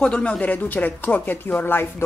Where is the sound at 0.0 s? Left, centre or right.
Centre.